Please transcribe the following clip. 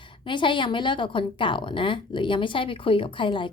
ไม่ใช่ยังไม่เลิกกับคนเก่านะ หรือยังไม่ใช่ไปคุยกับใครหลาย